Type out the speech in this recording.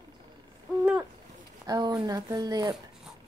Oh, not the lip.